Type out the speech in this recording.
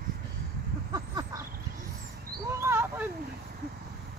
What happened?